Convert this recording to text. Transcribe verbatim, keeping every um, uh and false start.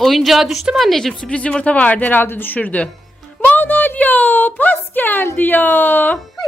Oyuncağı düştü mü anneciğim? Sürpriz yumurta vardı herhalde, düşürdü. Banu Alya pas geldi ya.